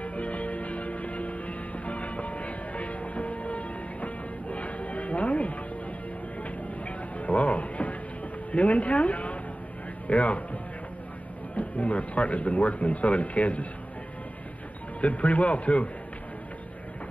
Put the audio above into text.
Hello. Hello. New in town? Yeah. Me and my partner's been working in southern Kansas. Did pretty well, too.